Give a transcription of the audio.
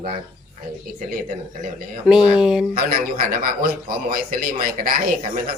ว่าไอ้เอ็กซเรย์แต่นั้นก็แล้วแล้ว แม่น เฮานั่งอยู่หั่นนะว่า โอ้ย ขอหมอเอ็กซเรย์ใหม่ก็ได้ คันแม่นเฮา